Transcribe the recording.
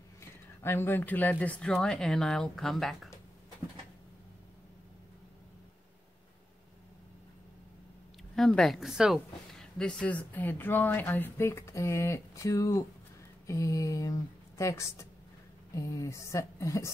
I'm going to let this dry and I'll come back. I'm back. So this is dry. I've picked two text